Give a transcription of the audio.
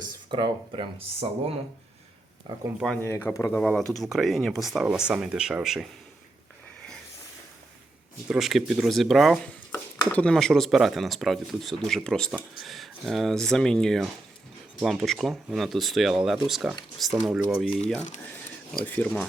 Вкрав прямо з салону, а компанія, яка продавала тут в Україні, поставила самий дешевший. Трошки підрозібрав. Та тут нема що розбирати насправді, тут все дуже просто. Замінюю лампочку, вона тут стояла ледовська, встановлював її я. Фірма.